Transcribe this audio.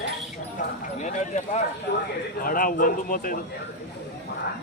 ಏನು ಹೇಳ್ತೀಯಪ್ಪ? ಹಣ 1.35.